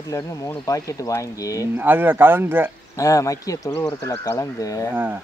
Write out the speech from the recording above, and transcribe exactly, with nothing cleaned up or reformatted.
இருந்து மூணு பாக்கெட் வாங்கி அதில் கலந்து மக்கிய தொழு உரத்தில் கலந்து.